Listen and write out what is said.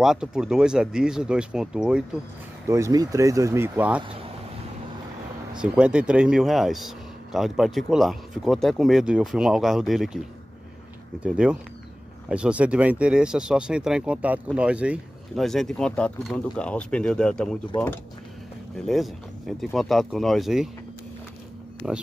4x2 a diesel 2.8, 2003, 2004, 53 mil reais. Carro de particular. Ficou até com medo de eu filmar o carro dele aqui. Entendeu? Aí se você tiver interesse, é só você entrar em contato com nós aí, que nós entra em contato com o dono do carro. Os pneus dela tá muito bom. Beleza? Entre em contato com nós aí. Nós